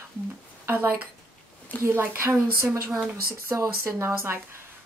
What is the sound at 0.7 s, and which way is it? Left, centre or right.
Speech, right.